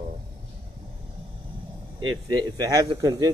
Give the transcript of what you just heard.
If it has a condenser.